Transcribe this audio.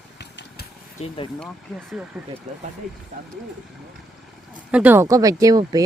Trên đời nó kia xưa không phải lỡ ta đây chỉ tạm đủ. Nó đồ có bài chơi một bé.